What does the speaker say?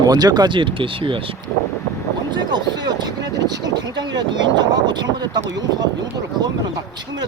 언제까지 이렇게 시위하실 거예요? 언제가 없어요. 자기네들이 지금 당장이라도 인정하고 잘못했다고 용서를 구하면은 나 지금이라도.